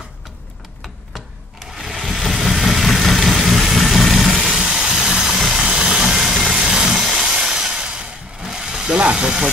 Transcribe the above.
De látod, hogy